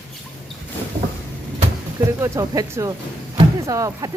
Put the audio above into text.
그리고 저 배추 밭에서.